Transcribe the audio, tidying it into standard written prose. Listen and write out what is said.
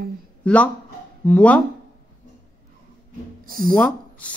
La moisson.